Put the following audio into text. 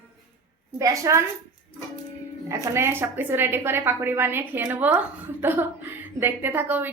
বেসন। এখানে সবকিছু রেডি করে পাকড়ি বানিয়ে খেয়ে নেবো। তো দেখতে থাকো।